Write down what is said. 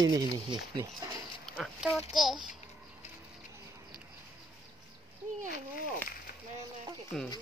นี่นี่นี่นี่ ตัวเจ นี่ไงลูก มาเก็บ อืม